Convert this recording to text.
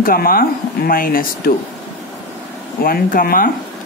Comma -2, 1 comma.